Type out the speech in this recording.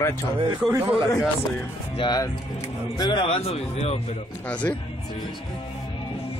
A ver, el hobbit borracho. Güey. Ya, estoy grabando video, pero... ¿Ah, sí? Sí.